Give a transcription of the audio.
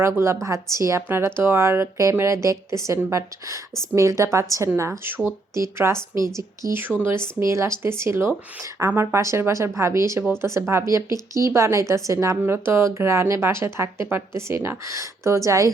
বড়াগুলা ভাজছি। আপনারা তো আর ক্যামেরায় দেখতেছেন, বাট স্মেলটা পাচ্ছেন না। সত্যি ট্রাস্ট মি যে কী সুন্দর স্মেল আসতেছিল। আমার পাশের বাসার ভাবি এসে বলতেছে, ভাবি আপনি কি বানাইতেছেন, আমরা তো ঘ্রাণে বাসায় থাকতে পারতেছি না। তো যাই।